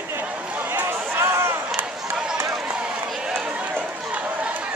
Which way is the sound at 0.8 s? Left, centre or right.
Right.